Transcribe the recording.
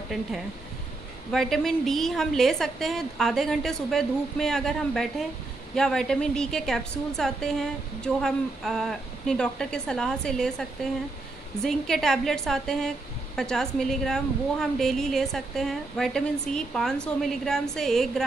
है। Vitamin D हम ले सकते हैं आधे घंटे सुबह धूप में अगर हम बैठें, या विटामिन डी के कैप्सूल्स आते हैं जो हम अपनी डॉक्टर के सलाह से ले सकते हैं। ज़िंक के टैबलेट्स आते हैं 50 मिलीग्राम, वो हम डेली ले सकते हैं। Vitamin C 500 milligram से 1 ग्राम।